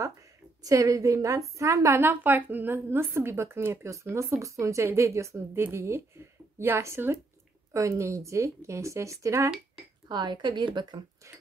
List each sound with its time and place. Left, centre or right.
0.7 s a woman's voice: right
2.0 s a woman's voice: right
7.7 s a woman's voice: right
10.0 s a woman's voice: right